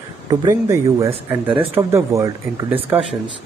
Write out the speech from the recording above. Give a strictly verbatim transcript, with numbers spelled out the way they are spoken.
To bring the U S and the rest of the world into discussions.